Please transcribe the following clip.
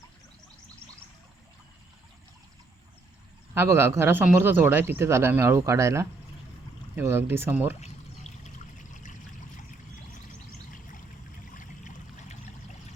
हा बघा, घरासमोरचाच ओढा आहे, तिथेच आलो आम्ही अळू काढायला. हे बघा, अगदी समोर.